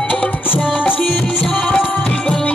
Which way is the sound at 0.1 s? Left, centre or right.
Left.